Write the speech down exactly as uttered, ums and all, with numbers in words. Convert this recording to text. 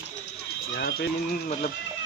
यहाँ पे इन मतलब।